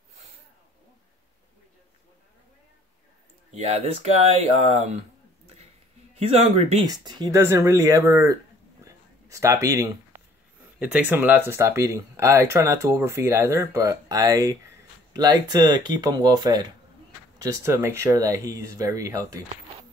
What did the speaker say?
Yeah, this guy, he's a hungry beast. He doesn't really ever stop eating. It takes him a lot to stop eating. I try not to overfeed either, but I like to keep him well fed just to make sure that he's very healthy.